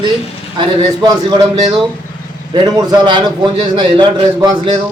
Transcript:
ఆయన రెస్పాన్స్ ఇవ్వడం లేదు. 2-3 సార్లు ఆయన ఫోన్ చేసినా ఎలాంటి రెస్పాన్స్ లేదు.